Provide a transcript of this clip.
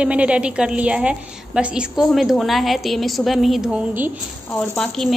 मैंने रेडी कर लिया है, बस इसको हमें धोना है, तो ये मैं सुबह में ही धोऊंगी। और बाकी मैं।